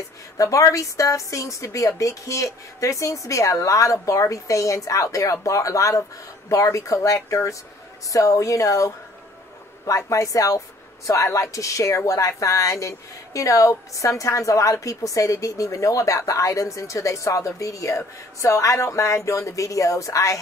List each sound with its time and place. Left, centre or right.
0.4 s a woman's voice: left